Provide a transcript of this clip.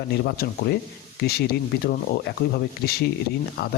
নির্বাচন করে কৃষি ঋণ বিতরণ ও একইভাবে কৃষি ঋণ আদায়।